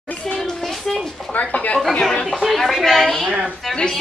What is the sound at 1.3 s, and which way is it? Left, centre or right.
Speech, left.